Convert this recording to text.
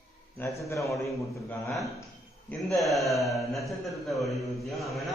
நட்சத்திரம் வடிவம் கொடுத்துருக்காங்க. இந்த நட்சத்திரத்தை வடிவத்தையும் நம்ம என்ன